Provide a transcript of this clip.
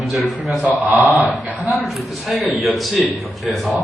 문제를 풀면서 아, 이게 하나를 줄 때 차이가 2였지? 이렇게 해서.